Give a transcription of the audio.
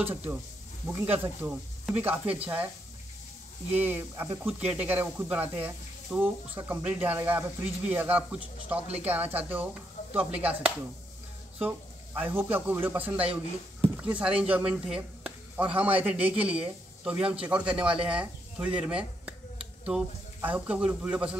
सकते हो, बुकिंग कर सकते हो। भी काफ़ी अच्छा है ये, यहाँ पे खुद केयर टेकर है, वो खुद बनाते हैं, तो उसका कंप्लीट ध्यान रहेगा। यहाँ पे फ्रिज भी है, अगर आप कुछ स्टॉक लेके आना चाहते हो तो आप लेके आ सकते हो। सो I hope कि आपको वीडियो पसंद आई होगी। इतने सारे इंजॉयमेंट थे और हम आए थे डे के लिए, तो अभी हम चेकआउट करने वाले हैं थोड़ी देर में। तो I hope कि आपको वीडियो पसंद।